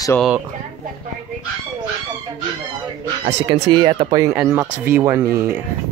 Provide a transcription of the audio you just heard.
So, as you can see, ito po yung NMAX V1 ni